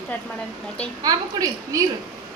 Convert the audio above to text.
Start ಮಾಡೋಣ batting. ಪಾಪ ಕುಡಿ ನೀರು.